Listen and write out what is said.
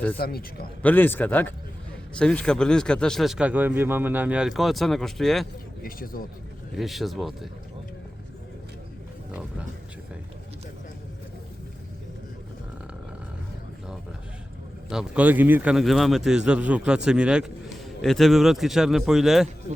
Samiczka. Berlińska, tak? Samiczka berlińska, też leszka gołębie mamy na miarę. Co ona kosztuje? 200 zł. 200 zł. Dobra, czekaj. Dobra. Dobra. Kolegi Mirka nagrywamy, to jest dobrze w klatce Mirek. Te wywrotki czarne po ile?